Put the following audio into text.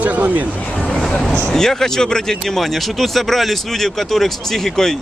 Сейчас момент. Я хочу обратить внимание, что тут собрались люди, у которых с психикой.